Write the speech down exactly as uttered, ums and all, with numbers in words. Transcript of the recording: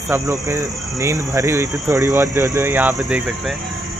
सब लोग के नींद भरी हुई थी थोड़ी बहुत, जो जो यहाँ पे देख सकते हैं।